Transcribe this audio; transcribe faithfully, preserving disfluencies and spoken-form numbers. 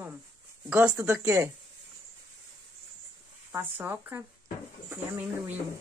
Gosto do quê? Paçoca e amendoim.